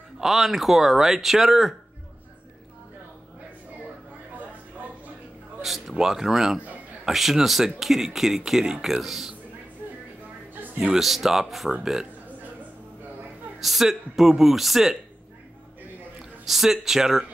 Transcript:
Encore, right, Cheddar? Just walking around. I shouldn't have said kitty, kitty, kitty, because he was stopped for a bit. Sit, boo-boo, sit. Sit, Cheddar.